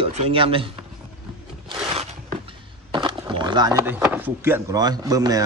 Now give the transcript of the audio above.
Cho anh em đây. Bỏ ra nhé, đây phụ kiện của nó, bơm này.